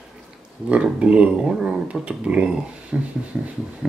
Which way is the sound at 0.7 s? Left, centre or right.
Centre.